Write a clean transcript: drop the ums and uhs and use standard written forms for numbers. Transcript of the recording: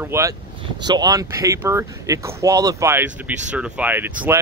What. So on paper, it qualifies to be certified. It's less.